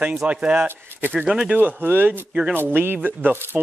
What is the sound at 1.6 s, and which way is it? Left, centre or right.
Speech, right.